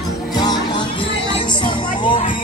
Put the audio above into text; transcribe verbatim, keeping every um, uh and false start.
Agradeço.